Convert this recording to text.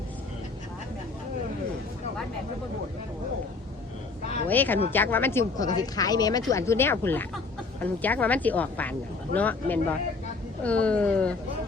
โอ้ย คันฮู้จักว่ามันสิ ข้อยก็สิขายแม่มันสู่อันสู่แนวพุ้นล่ะ คันฮู้จักว่ามันสิออกปานนั้นเนาะ แม่นบ่ เออ